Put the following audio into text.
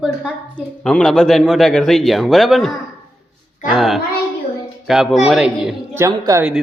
હમણાં બધાને મોઢા ઘર થઈ ગયા, બરાબર ને? હા, કાપો મરાઈ ગયો, ચમકાવી દીધો.